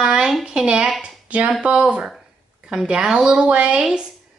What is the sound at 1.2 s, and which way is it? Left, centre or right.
Speech, right.